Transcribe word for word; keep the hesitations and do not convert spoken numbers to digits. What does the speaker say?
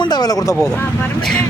வேலை கொடுத்தா போதும். பர்மனெண்ட்டாக.